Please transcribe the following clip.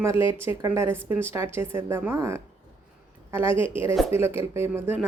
మరి లేట్ చేయకుండా రెసిపీని స్టార్ట్ చేసేద్దామా? అలాగే ఈ రెసిపీలోకి వెళ్ళిపోయే ముందు.